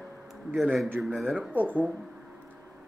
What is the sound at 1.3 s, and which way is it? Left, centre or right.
Speech, right.